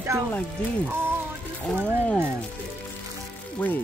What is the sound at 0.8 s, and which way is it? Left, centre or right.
Music, centre.